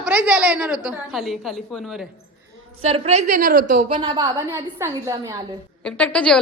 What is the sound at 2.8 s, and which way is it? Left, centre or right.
A woman's voice, centre.